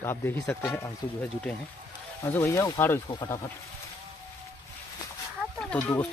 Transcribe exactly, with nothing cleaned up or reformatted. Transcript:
आप देख ही सकते हैं अंशु जो है जुटे हैं। अंशु भैया उखाड़ो इसको फटाफट। तो दोस्त।